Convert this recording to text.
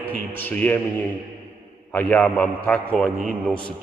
Lepiej, przyjemniej, a ja mam taką, a nie inną sytuację.